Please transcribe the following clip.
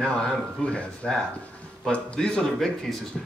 Now I don't know who has that, but these are the big pieces.